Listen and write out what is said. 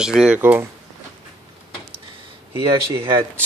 Vehicle. He actually had